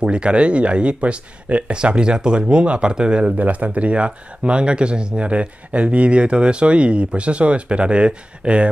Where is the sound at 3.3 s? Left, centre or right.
Right.